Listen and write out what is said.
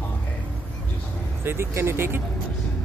Ritik, can you take it?